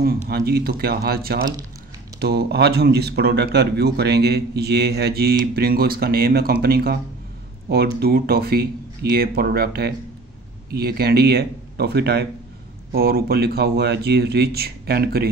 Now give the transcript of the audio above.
हाँ जी, तो क्या हाल चाल। तो आज हम जिस प्रोडक्ट का रिव्यू करेंगे ये है जी ब्रिंगो, इसका नेम है कंपनी का, और दूध टॉफ़ी ये प्रोडक्ट है। ये कैंडी है टॉफ़ी टाइप, और ऊपर लिखा हुआ है जी rich and cream.